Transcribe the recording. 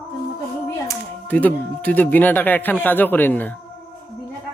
তুই তো বিনা টাকা একখান কাজও করেন না। বিনা।